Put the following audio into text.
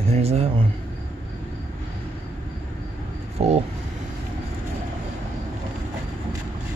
And there's that one. Full.